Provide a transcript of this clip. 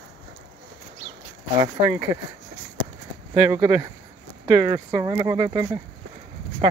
And I think they were going to do something, I don't know.